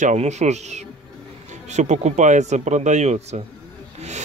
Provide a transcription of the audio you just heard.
Ну что ж, все покупается, продается.